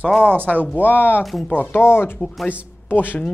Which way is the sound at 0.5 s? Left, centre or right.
Left.